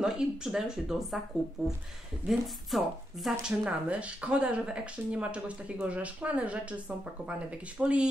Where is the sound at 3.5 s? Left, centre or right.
Centre.